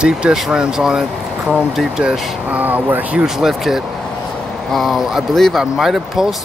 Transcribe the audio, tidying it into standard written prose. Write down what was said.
Deep dish rims on it, chrome deep dish, with a huge lift kit. I believe I might have posted.